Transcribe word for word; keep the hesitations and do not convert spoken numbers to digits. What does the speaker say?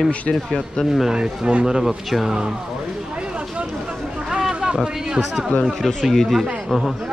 Yemişlerin fiyatlarını merak ettim. Onlara bakacağım. Bak, fıstıkların kilosu yedi. Aha.